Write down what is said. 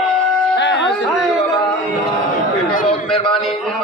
بہت مہربانی۔